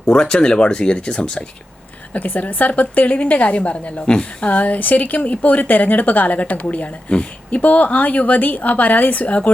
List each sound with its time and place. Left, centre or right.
0.0 s speech: centre
2.1 s speech: left